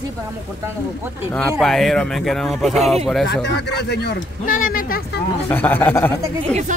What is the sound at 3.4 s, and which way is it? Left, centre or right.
A man's voice, left.